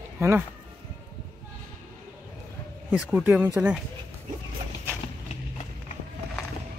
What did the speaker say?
है ना। स्कूटी अपनी चलें।